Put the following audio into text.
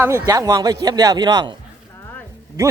มีจักหม่องไปเก็บแล้วพี่น้อง อยู่